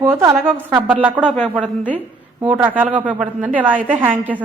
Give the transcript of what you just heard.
పోతూ అలాగే ఒక స్క్రబ్బర్లా కూడా ఉపయోగపడుతుంది. 3 రకాలుగా ఉపయోగపడుతుందండి. ఇలా అయితే హ్యాంగ్ చేసేస్తాను.